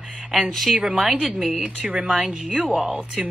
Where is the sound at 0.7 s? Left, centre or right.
Centre.